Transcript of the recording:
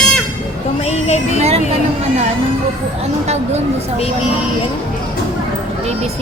Kung maingay, baby. Meron ka nung ano, anong tawag doon sa Baby, ano? Baby.